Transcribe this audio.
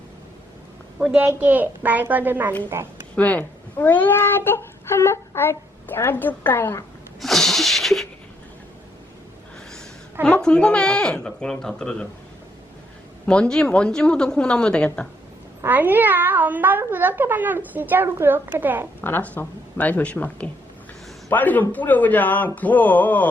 우리 애기 말 걸으면 안 돼. 왜? 우리 애기 한번 아줄 거야. 엄마 궁금해. 콩나물 다 떨어진다. 콩나물 다 떨어져. 먼지 묻은 콩나물 되겠다. 아니야, 엄마가 그렇게 만나면 진짜로 그렇게 돼. 알았어. 말 조심할게. 빨리 좀 뿌려 그냥 부어.